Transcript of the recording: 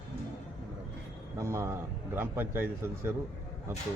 ನಮ್ಮ ಗ್ರಾಮ ಪಂಚಾಯಿತಿ ಸದಸ್ಯರು ಮತ್ತು.